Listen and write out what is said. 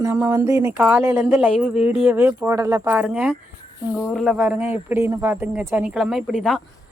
நம்ம வந்து இன்னைக்கு காலையிலேருந்து லைவ் வீடியோவே போடலை பாருங்கள். எங்கள் ஊரில் பாருங்கள் எப்படின்னு பார்த்துங்க. சனிக்கிழமை இப்படி தான்.